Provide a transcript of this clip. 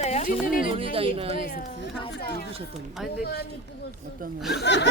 전국 노래자랑에서 입으셨던 어떤.